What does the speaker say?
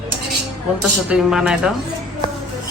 বলতেছো তুমি বানায় দাও।